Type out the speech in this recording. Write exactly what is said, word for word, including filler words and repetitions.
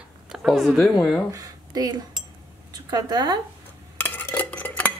Fazla değil mi o ya? Değil. Şu kadar.